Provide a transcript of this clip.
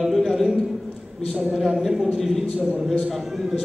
Al doilea rând, mi s-ar părea nepotrivit să vorbesc acum despre